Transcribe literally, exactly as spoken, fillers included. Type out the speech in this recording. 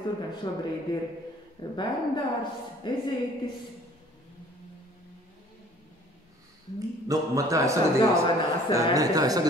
Tur gan šobrīd ir bērnudārzs, ezītis. Nu, man tā ir sagadījies. Nē, tā ir sagadījies.